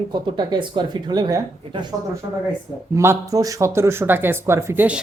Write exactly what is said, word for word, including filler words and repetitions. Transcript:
কত টাকা square feet হলে ভাইয়া? এটা সতেরোশো টাকা স্কোয়ার। মাত্র সতেরোশো টাকা স্কোয়ার ফিটে।